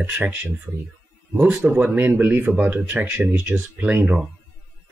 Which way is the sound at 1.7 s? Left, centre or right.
Right.